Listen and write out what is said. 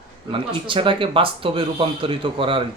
মানে ইচ্ছাটাকে বাস্তবে রূপান্তরিত করার।